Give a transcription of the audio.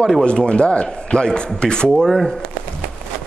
Was doing that. Like before.